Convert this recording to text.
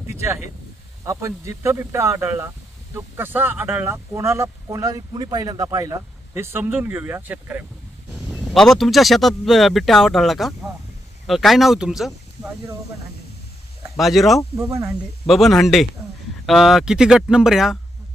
तिचे आहेत. आपण जिथं बिबट्या आढळला तो कसा आढळला, कोणाला कोणाला कुणी पहिल्यांदा पाहिला हे समजून घेऊया शेतकऱ्याकडून. बाबा, तुमच्या शेतात बिबट्या आढळला का? काय नाव आहे तुमचं? बाजीराव बबन हांडे. बाजीराव बबन हांडे. बबन हांडे. किती गट नंबर ह्या?